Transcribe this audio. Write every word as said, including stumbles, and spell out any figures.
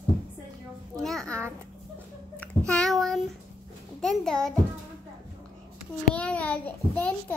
Says you'll float. Not. That one. Then the Nana, then the.